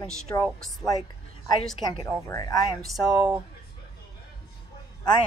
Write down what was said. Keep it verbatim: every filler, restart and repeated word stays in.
Strokes. Like, I just can't get over it. I am so, I